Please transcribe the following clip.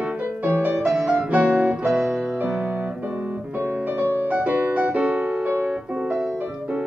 (no speech)